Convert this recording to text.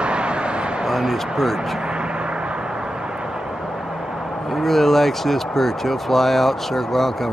On his perch. He really likes this perch. He'll fly out, circle around, come